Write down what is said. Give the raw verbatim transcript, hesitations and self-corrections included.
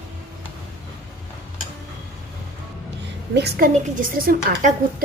Mix करने के लिए जिस तरह से हम आटा गूंथते।